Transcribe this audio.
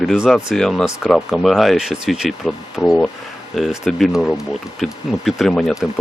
Стабілізація у нас, крапка мигає, що свідчить про стабільну роботу, ну, підтримання температури.